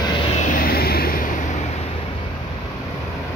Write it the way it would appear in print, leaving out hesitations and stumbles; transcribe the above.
(no speech)